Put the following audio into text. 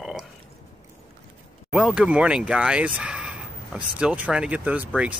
Well, good morning, guys. I'm still trying to get those brakes